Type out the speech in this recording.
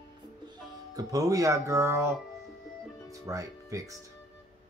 Kapuya, girl. That's right, fixed.